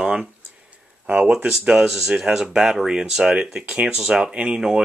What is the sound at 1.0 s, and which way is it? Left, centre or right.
Speech, right.